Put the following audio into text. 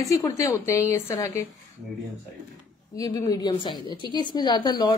ऐसी कुर्ते होते हैं ये इस तरह के। मीडियम साइज, ये भी मीडियम साइज है, ठीक है। इसमें ज्यादा लॉट।